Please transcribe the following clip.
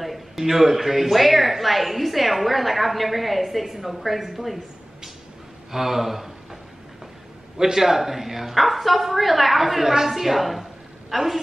Like, You know it crazy. Where, like, you saying where? Like, I've never had sex in no crazy place. What y'all think, y'all? I'm so for real. Like, I wouldn't I feel like she see y'all. Like, what you